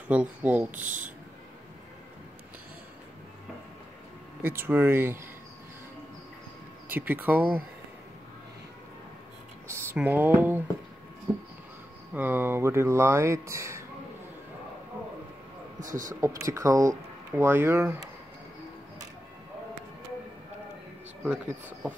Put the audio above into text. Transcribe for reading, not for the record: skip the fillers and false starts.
12 volts. It's very typical, small, very light. This is optical wire. It's black, it's off.